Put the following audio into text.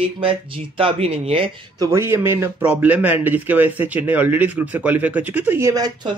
एक मैच जीता भी नहीं है, तो वही है main problem and जिसके वजह से चेन्नई ऑलरेडी इस ग्रुप से क्वालिफाई कर चुकी है। तो ये मैच थोड़ा।